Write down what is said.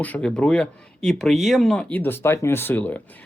Що вібрує і приємно, і достатньою силою.